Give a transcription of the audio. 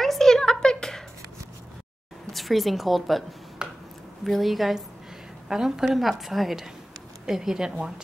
Crazy and epic. It's freezing cold, but really, you guys, I don't put him outside if he didn't want.